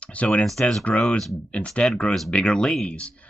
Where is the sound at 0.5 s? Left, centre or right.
Centre.